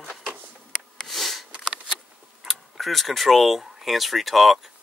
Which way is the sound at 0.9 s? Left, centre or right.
Centre.